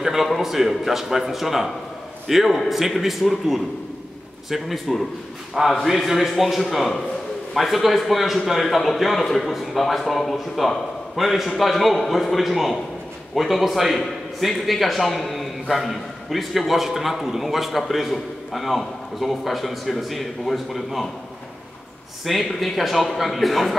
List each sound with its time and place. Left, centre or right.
0.0 s a man's voice: centre
22.2 s a man's voice: centre